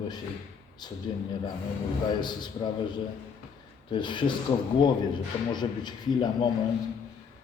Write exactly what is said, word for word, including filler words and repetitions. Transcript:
Się codziennie rano, bo zdaję sobie sprawę, że to jest wszystko w głowie, że to może być chwila, moment.